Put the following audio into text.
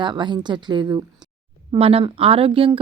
వహించట్లేదు. మనం ఆరోగ్యం.